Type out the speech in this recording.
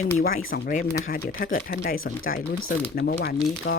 ยังมีว่างอีก 2 เล่มนะคะ เดี๋ยวถ้าเกิดท่านใดสนใจรุ่น Service Number One นี้ก็